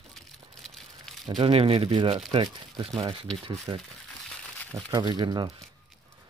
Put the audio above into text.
It doesn't even need to be that thick. This might actually be too thick. That's probably good enough.